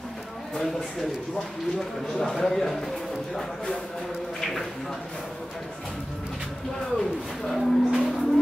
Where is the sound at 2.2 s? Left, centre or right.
Centre.